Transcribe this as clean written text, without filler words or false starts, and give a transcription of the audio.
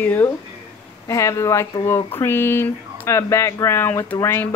I have like the little cream background with the rainbow.